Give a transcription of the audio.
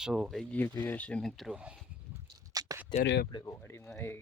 100 વાગી ગયા છે મિત્રો. અત્યારે આપણે વાડીમાં.